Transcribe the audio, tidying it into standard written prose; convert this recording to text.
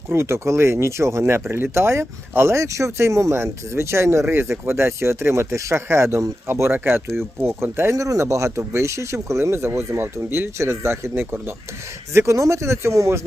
Круто, коли нічого не прилітає, але якщо в цей момент, звичайно, ризик в Одесі отримати шахедом або ракетою по контейнеру набагато вищий, ніж коли ми завозимо автомобілі через західний кордон. Зекономити на цьому можна.